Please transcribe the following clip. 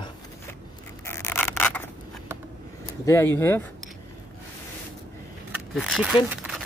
There you have the chicken.